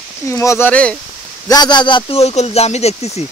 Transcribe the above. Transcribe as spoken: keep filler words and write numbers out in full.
কি মজা রে। যা যা যা, তুই ওই কল যা, আমি দেখতেছি।